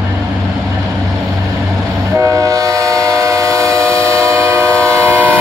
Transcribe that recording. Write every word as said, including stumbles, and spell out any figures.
(no speech)